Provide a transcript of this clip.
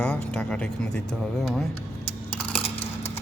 টাকাটা এখানে দিতে হবে আমায়।